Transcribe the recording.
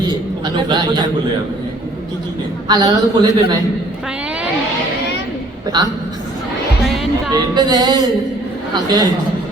สนุกแล้ว เข้าใจหมดเลยอะจริงๆเนี่ย อ่ะแล้วทุกคนเล่นเป็นไหม เป็น อ่ะ เป็นจ้า เป็นเป็นโอเค